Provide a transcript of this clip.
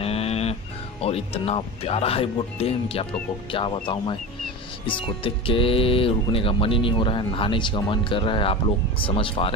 हैं। और इतना प्यारा है वो डैम कि आप लोग को क्या बताऊं मैं। इसको देख के रुकने का मन ही नहीं हो रहा है, नहाने का मन कर रहा है। आप लोग समझ पा रहे।